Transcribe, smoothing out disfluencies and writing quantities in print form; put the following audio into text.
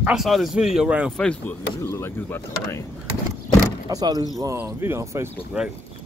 I saw this video right on Facebook. It looked like it's about to rain. I saw this video on Facebook, right?